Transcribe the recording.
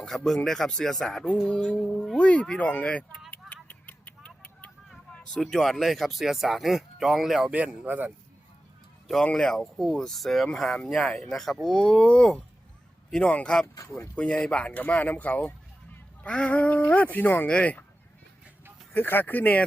ครับเบิ่งได้อครับเสือสาดอุ้ยพี่น้องเลย สุดยอดเลยครับเสือสาดจองแล้วเบ้นว่าซั่น จองแล้วคู่เสริมหามใหญ่นะครับโอ้ พี่น้องครับผู้ใหญ่บ้านก็มาน้ำเขา ป๊าดพี่น้องเอ้ย คือคักคือแน่